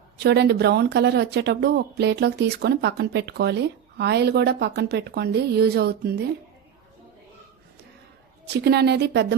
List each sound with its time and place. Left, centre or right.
0.2 s speech: right
8.4 s speech: right